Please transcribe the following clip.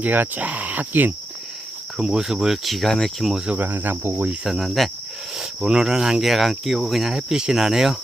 안개가 쫙 낀 그 모습을, 기가 막힌 모습을 항상 보고 있었는데 오늘은 안개가 안 끼고 그냥 햇빛이 나네요.